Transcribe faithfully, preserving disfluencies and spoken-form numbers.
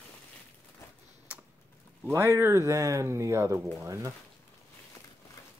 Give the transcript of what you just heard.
Lighter than the other one.